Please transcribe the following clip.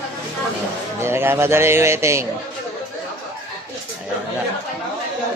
Hindi nagmamadali yung waiting. Ayan na.